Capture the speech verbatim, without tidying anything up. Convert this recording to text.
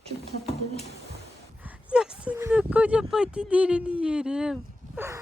Çok tatlı. Ya senin o koca patilerini yerim.